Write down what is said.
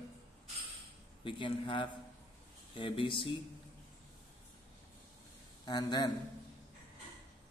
We can have ABC, and then